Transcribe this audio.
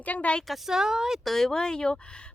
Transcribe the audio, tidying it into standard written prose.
จั่งใดก็เซยเตยเว้ยอยู่